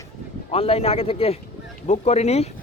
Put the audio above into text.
অনলাইনে আগে থেকে বুক করিনি।